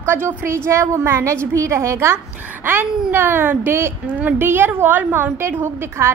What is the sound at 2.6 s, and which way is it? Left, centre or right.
A woman's voice, right.